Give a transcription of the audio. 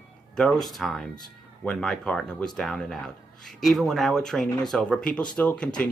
Those times when my partner was down and out. Even when our training is over, people still continue.